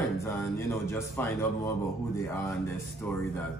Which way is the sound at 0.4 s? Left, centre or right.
Centre.